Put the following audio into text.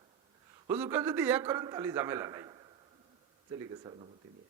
হুজুর যদি ইয়া করেন তাহলে ঝামেলা নাই। চলে গেছে অনুমতি নিয়ে।